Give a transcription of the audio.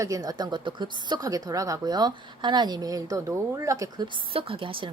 어떤 것도 급속하게 돌아가고요. 하나님의 일도 놀랍게 급속하게 하시는.